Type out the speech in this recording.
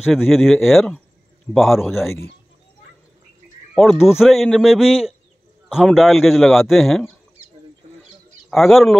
से धीरे धीरे एयर बाहर हो जाएगी। और दूसरे एंड में भी हम डायल गेज लगाते हैं। अगर।